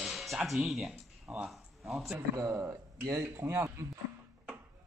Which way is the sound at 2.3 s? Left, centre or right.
Right.